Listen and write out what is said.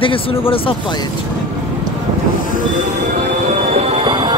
থেকে শুরু করে সব পাওয়া যাচ্ছে।